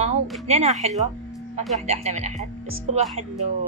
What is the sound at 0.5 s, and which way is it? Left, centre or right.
Speech, right.